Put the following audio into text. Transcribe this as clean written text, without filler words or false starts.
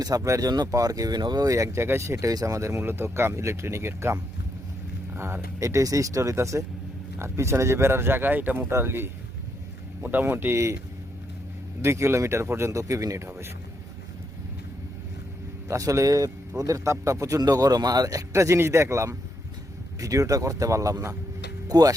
সাপ্লাইয়ের জন্য পাওয়ার কেবিন হবে ওই এক জায়গায়, সেটা হচ্ছে আমাদের মূলত কাম, ইলেকট্রনিকের কাম। আর এটা হচ্ছে স্টোরেজ আছে। আর পিছনে যে বেড়ার জায়গা, এটা মোটামুটি 2 কিলোমিটার পর্যন্ত ক্যাবিনেট হবে। তো আসলে রোদের তাপটা প্রচণ্ড গরম। আর একটা জিনিস দেখলাম, ভিডিওটা করতে পারলাম না, কুয়াশা।